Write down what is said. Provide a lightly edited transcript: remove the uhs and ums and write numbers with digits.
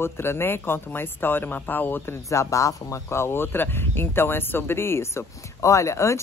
Outra, né? Conta uma história uma para outra, desabafa uma com a outra. Então é sobre isso. Olha, antes